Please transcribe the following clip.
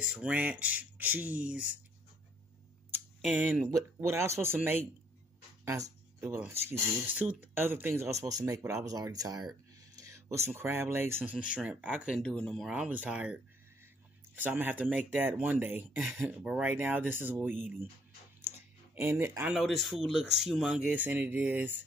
Ranch, cheese, and what I was supposed to make, well, excuse me, it was two other things I was supposed to make, but I was already tired. With some crab legs and some shrimp. I couldn't do it no more. I was tired. So I'm going to have to make that one day. But right now, this is what we're eating. And I know this food looks humongous, and it is.